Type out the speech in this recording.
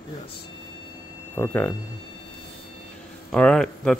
Yes. Okay. All right, that's